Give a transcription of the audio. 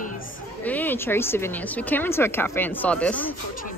Ooh, cherry souvenirs. We came into a cafe and saw this.